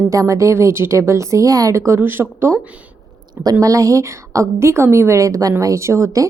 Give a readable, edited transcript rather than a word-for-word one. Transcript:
त्यामध्ये व्हेजिटेबल्सही ॲड करू शकतो, पण मला हे अगदी कमी वेळेत बनवायचे होते.